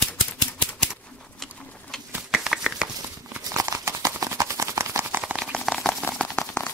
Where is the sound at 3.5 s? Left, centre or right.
Right.